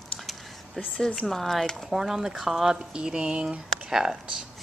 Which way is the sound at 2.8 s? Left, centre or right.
Centre.